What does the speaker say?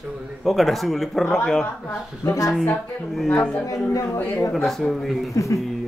Oh, Gandasuli perok ya. Iya. Oh, Gandasuli. Iya.